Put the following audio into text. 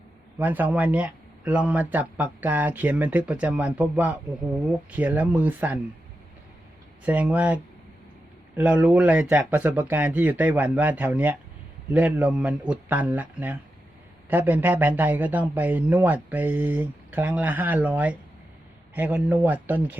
วันสองวันเนี้ยลองมาจับปากกาเขียนบันทึกประจำวันพบว่าโอ้โหเขียนแล้วมือสั่น แสดงว่าเรารู้เลยจากประสบการณ์ที่อยู่ไต้หวันว่าแถวเนี้ยเลือดลมมันอุดตันละนะ ถ้าเป็นแพทย์แผนไทยก็ต้องไปนวดไปครั้งละ500ให้เขานวดต้นแข